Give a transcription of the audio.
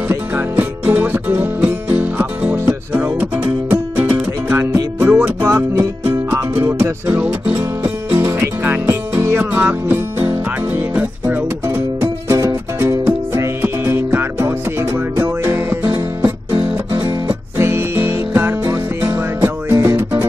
Sy kan nie kos kook nie, haar kos is rou. Sy kan nie brood bak nie, haar brood is rou. Sy kan nie tee maak nie, haar tee is flou. Sy karbos ek wil jou hê. Sy karbos ek wil jou hê.